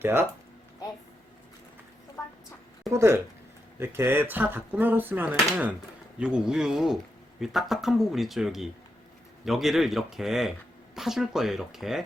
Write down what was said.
네. 수박차. 친구들, 이렇게 차 다 꾸며줬으면은 요거 우유 이 딱딱한 부분 있죠, 여기를 이렇게 파줄 거예요. 이렇게.